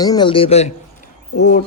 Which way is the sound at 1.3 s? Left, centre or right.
Left.